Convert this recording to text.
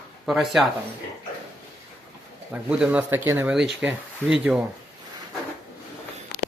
Поросятами. Так, буде в нас таке невеличке відео.